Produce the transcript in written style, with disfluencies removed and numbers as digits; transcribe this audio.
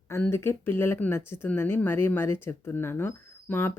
అందుకే పిల్లలకు నచ్చుతుందని మరీ మరీ చెప్తున్నాను. మా.